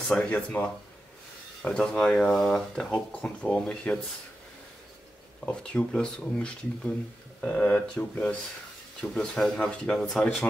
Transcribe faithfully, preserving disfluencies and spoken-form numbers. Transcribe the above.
Sage ich jetzt mal. Weil das war ja der Hauptgrund, warum ich jetzt auf Tubeless umgestiegen bin. Äh, Tubeless, Tubeless Felgen habe ich die ganze Zeit schon.